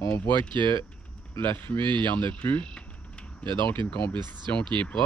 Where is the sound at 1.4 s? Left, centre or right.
Left.